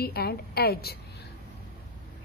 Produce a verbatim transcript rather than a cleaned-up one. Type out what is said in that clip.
And H.